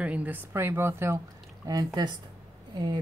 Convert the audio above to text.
In the spray bottle and test.